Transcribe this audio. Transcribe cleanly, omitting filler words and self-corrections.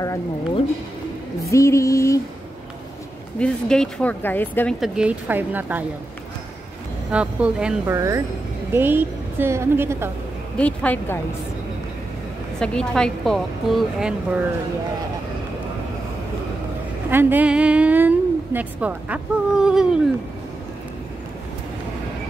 Mall. ZD. This is gate 4, guys. Going to gate 5 na tayo. Pull and Bear. Gate, ano gate na to? Gate 5, guys. Sa gate 5 po, Pull and Bear. Yeah. And then, next po, Apple.